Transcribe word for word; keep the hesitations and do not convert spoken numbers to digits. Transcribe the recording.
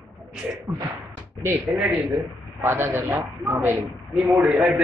டேய், என்னடி இது? பார்த்தா தெரியல, மொபைல். நீ மூடு, எனக்கு.